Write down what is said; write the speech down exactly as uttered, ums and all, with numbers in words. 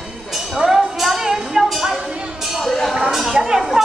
多谢你的招待，感谢你的。